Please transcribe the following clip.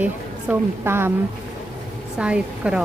ส้มตำ ไส้กร